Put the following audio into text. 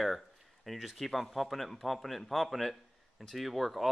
And you just keep on pumping it and pumping it and pumping it until you work all